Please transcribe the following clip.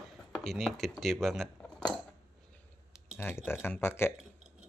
Ini gede banget. Nah, kita akan pakai.